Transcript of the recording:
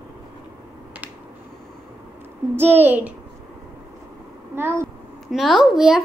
Z. Now we are